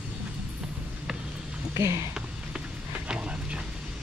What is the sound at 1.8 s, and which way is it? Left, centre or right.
Speech, right.